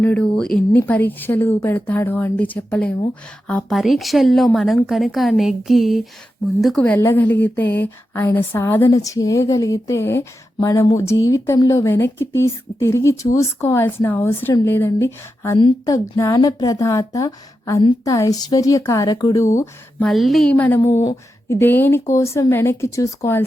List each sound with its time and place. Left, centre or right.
0.0 s a woman's voice: centre
19.5 s a woman's voice: centre